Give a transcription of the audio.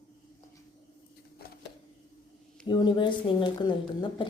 Universe നിങ്ങൾക്ക് നൽകുന്ന.